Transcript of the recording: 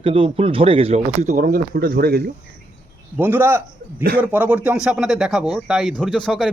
কিন্তু ফুল ঝরে গেছিলো, অতিরিক্ত গরম জন্য ফুলটা ঝরে গেছিলো। বন্ধুরা, ভিডিওর পরবর্তী অংশে আপনাদের দেখাবো, তাই ধৈর্য সহকারে।